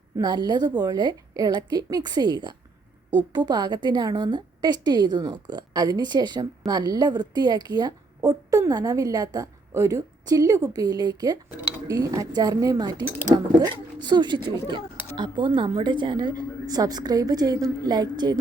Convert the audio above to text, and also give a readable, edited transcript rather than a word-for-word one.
നല്ലതുപോലെ ഇളക്കി മിക്സ് ചെയ്യുക. ഉപ്പ് പാകത്തിനാണോ എന്ന് ടെസ്റ്റ് ചെയ്ത് നോക്കുക. അതിനുശേഷം നല്ല വൃത്തിയാക്കിയ ഒട്ടും നനവില്ലാത്ത ഒരു ചില്ലുകുപ്പിയിലേക്ക് ഈ അച്ചാറിനെ മാറ്റി നമുക്ക് സൂക്ഷിച്ചു വയ്ക്കാം. അപ്പോൾ നമ്മുടെ ചാനൽ സബ്സ്ക്രൈബ് ചെയ്തും ലൈക്ക് ചെയ്തും.